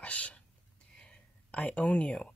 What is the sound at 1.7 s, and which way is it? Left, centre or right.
Speech, left.